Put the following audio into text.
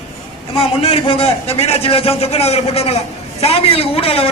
அம்மா முன்னாடி போங்க. இந்த மீனாட்சி வேஷம் சொக்கநாதர் போட்டவங்கள சாமிகளுக்கு ஊடால.